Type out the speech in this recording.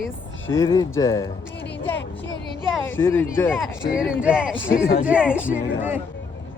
Şirince. Şirince, Şirince. Şirince. Şirince, Şirince, Şirince.